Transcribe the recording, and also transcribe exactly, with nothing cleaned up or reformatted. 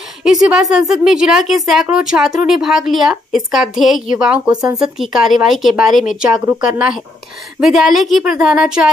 इस युवा संसद में जिला के सैकड़ों छात्रों ने भाग लिया। इसका ध्येय युवाओं को संसद की कार्यवाही के बारे में जागरूक करना है। विद्यालय की प्रधानाचार्य।